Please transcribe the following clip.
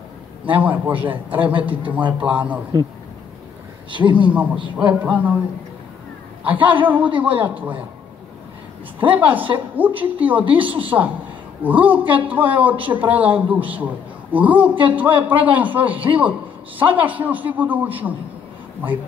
Nemoj, Bože, remetiti moje planove. Svi mi imamo svoje planove. A kaže on, budi volja tvoja. Treba se učiti od Isusa. U ruke tvoje, Oče, predajem duh svoj. U ruke tvoje predajem svoj život, sadašnjost i budućnost. Moj